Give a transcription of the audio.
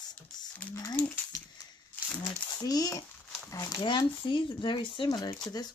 So nice. Let's see. Again, see, very similar to this.